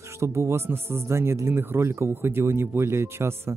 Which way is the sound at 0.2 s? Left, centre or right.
Right.